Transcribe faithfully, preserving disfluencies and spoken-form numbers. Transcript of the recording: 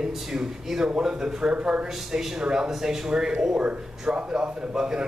To either one of the prayer partners stationed around the sanctuary or drop it off in a bucket on